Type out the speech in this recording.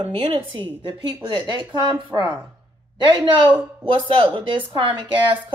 Community, the people that they come from, they know what's up with this karmic ass.